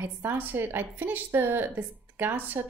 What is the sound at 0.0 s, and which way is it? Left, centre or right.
A woman's voice, right.